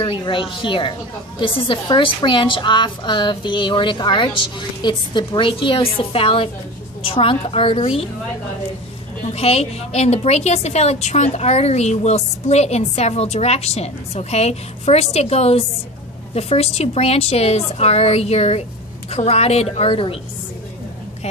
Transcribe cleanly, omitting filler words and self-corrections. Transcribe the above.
Right here. This is the first branch off of the aortic arch. It's the brachiocephalic trunk artery. Okay, and the brachiocephalic trunk artery will split in several directions. Okay, first it goes, the first two branches are your carotid arteries.